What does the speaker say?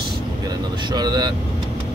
We'll get another shot of that.